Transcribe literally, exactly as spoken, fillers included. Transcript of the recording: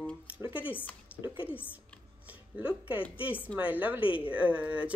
Look at this, look at this. Look at this, my lovely uh,